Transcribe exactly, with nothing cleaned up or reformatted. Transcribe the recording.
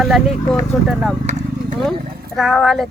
అని కోరుకుంటున్నాం. ఉం? రావాలి.